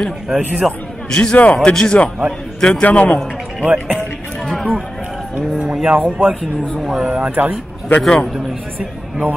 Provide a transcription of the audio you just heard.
Gisors. Gisors, t'es de Gisors. Ouais. T'es un Normand. Ouais. Du coup, il y a un rond-point qui nous ont interdit de manifester. Mais on